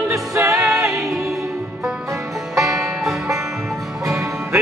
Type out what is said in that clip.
The same.